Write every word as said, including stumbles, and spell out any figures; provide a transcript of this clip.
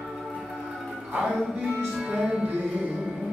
I'll be standing.